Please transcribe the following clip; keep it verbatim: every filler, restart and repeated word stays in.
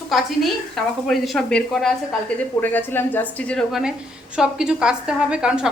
কাচিনি, জামা কাপড় এই যে সব বের করা আছে, কালকে যে পরে গেছিলাম জাস্টিসের ওখানে, সব কিছু কাচতে হবে, কারণ।